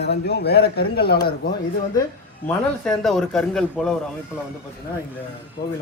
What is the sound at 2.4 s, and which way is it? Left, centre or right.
Speech, centre.